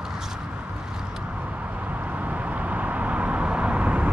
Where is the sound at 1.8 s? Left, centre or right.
Right.